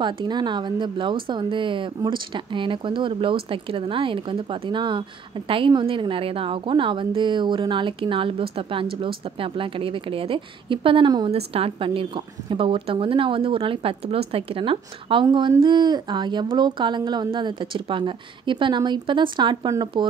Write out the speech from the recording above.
பார்த்திங்கன்னா நான் வந்து ப்ளவுஸை வந்து முடிச்சிட்டேன். எனக்கு வந்து ஒரு ப்ளவுஸ் தைக்கிறதுனா எனக்கு வந்து பார்த்திங்கன்னா டைம் வந்து எனக்கு நிறைய தான் ஆகும். நான் வந்து ஒரு நாளைக்கு 4 ப்ளவுஸ் தைப்பேன், 5 ப்ளவுஸ் தைப்பேன் அப்படிலாம் கிடையவே கிடையாது. இப்போ தான் நம்ம வந்து ஸ்டார்ட் பண்ணியிருக்கோம். இப்போ ஒருத்தவங்க வந்து நான் வந்து ஒரு நாளைக்கு 10 ப்ளவுஸ் தைக்கிறேன்னா அவங்க வந்து எவ்வளோ காலங்களை வந்து அதை தைச்சிருப்பாங்க. இப்போ நம்ம இப்போ தான் ஸ்டார்ட் பண்ண போகிறோம்.